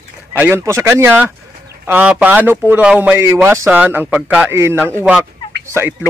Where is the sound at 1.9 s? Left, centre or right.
Right.